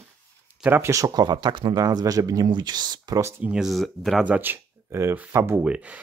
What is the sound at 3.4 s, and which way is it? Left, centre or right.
Speech, centre.